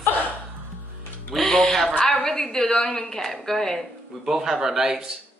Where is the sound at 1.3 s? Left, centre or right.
Centre.